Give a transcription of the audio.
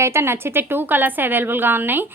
అయితే నచ్చితే 2 కలర్స్ అవైలబుల్గా ఉన్నాయి.